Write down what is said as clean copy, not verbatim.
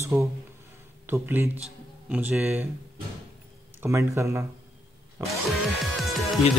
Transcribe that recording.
हो तो प्लीज़ मुझे कमेंट करना। ये।